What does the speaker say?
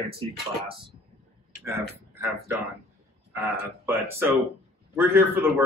Class have done. But so we're here for the work.